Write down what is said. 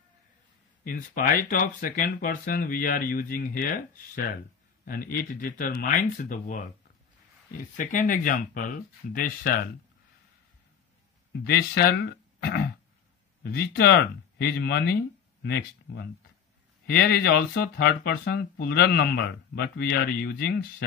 In spite of second person, we are using here shall, and it determines the work. In second example, they shall return his money next month. Here is also third person plural number, but we are using shall.